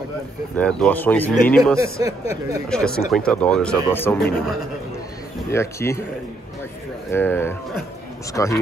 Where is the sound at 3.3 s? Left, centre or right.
Centre.